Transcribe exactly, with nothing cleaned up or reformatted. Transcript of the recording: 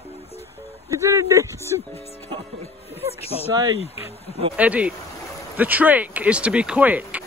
You didn't need to. It's cold. It's cold. Say. Eddie, the trick is to be quick.